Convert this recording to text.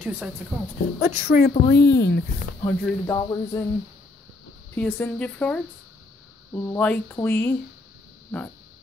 Two sets of cards. A trampoline! $100 in PSN gift cards? Likely not.